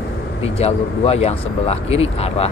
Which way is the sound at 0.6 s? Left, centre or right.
Left.